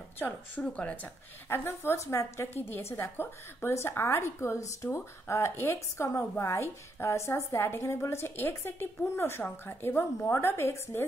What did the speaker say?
চলো শুরু করা যাক। একদম ফার্স্ট ম্যাথটা কি দিয়েছে দেখো, বলেছে R equals to x comma y such that, এখানে বলেছে এক্স একটি পূর্ণ সংখ্যা এবং mod of x less